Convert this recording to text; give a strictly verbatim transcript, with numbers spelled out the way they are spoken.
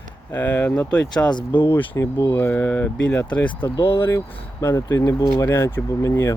Е, На той час беушні були біля трьохсот доларів. У мене тут не було варіантів, бо мені